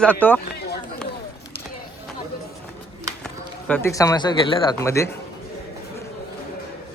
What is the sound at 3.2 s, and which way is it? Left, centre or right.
Speech, centre.